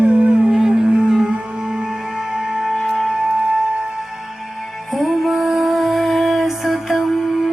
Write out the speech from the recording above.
उमासुतं।